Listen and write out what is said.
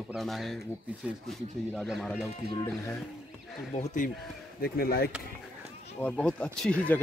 पुराना है। वो पीछे, इसके पीछे ही राजा महाराजाओं की बिल्डिंग है। तो बहुत ही देखने लायक और बहुत अच्छी ही जगह।